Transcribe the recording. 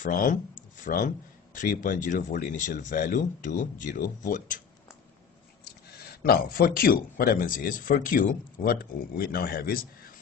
From 3.0 volt initial value to 0 volt. Now for Q, what happens is, for Q, what we now have is,